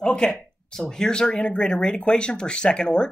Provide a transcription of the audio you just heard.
Okay, so here's our integrated rate equation for second order.